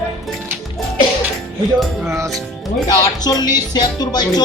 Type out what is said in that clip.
আচ্ছা। 48 76 বাই।